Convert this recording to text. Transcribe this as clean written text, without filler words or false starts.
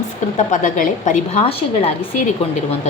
Sanskrit ಪದಗಳೇ ಪರಿಭಾಷೆಗಳಾಗಿ ಸೇರಿಕೊಂಡಿರುವಂಥದ್ದು.